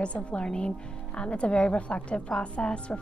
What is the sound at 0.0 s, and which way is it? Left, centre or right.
A woman's voice, left.